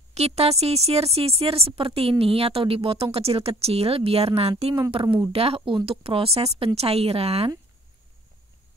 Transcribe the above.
Kita sisir-sisir seperti ini atau dipotong kecil-kecil biar nanti mempermudah untuk proses pencairan.